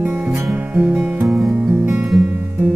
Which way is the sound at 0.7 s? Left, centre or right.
Right.